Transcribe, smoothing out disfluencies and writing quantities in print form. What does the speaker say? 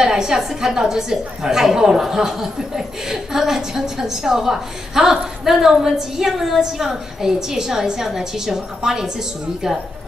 来，下次看到就是太后了哈。对，好，来讲讲笑话。好，那呢我们一样呢，希望介绍一下呢，其实我们花莲是属于一个。